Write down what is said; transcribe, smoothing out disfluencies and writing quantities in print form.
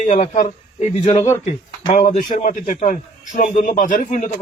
এই এলাকার এই বিজয়নগরকে বাংলাদেশের মাটিতে একটা সুনামধন্য বাজারে পরিণত।